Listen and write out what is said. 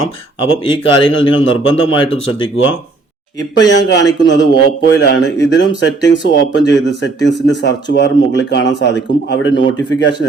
അപ്പം ഈ കാര്യങ്ങൾ നിങ്ങൾ നിർബന്ധമായിട്ടും ശ്രദ്ധിക്കുക. ഇപ്പം ഞാൻ കാണിക്കുന്നത് ഓപ്പോയിലാണ്. ഇതിലും സെറ്റിങ്സ് ഓപ്പൺ ചെയ്ത് സെറ്റിങ്സിന്റെ സെർച്ച് ബാർ മുകളിൽ കാണാൻ സാധിക്കും. അവിടെ നോട്ടിഫിക്കേഷൻ.